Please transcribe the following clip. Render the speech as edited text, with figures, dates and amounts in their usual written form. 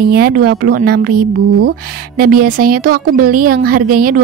26.000. Nah, biasanya tuh aku beli yang harganya